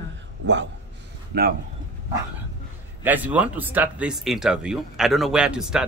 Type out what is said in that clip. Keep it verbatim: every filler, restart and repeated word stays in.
Wow. Now, guys, we want to start this interview. I don't know where to start.